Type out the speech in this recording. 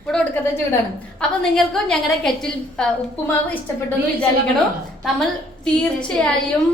ഇവിടെ ഒടുക്കത്തെ ചൂടാണ്. അപ്പൊ നിങ്ങൾക്കും ഞങ്ങളുടെ കെറ്റിൽ ഉപ്പുമാവ് ഇഷ്ടപ്പെട്ടു എന്ന് വിചാരിക്കണം. നമ്മൾ തീർച്ചയായും.